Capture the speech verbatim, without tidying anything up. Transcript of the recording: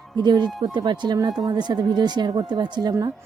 Video edit করতে পারছিলাম না, তোমাদের সাথে ভিডিও শেয়ার করতে পারছিলাম না।